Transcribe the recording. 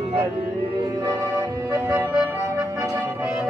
Galileo.